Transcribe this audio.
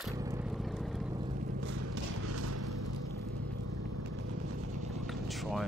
I can try